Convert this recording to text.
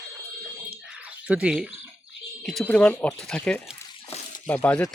যদি কিছু পরিমাণ অর্থ থাকে বা বাজেট।